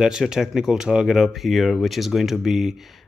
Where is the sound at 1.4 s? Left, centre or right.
Centre.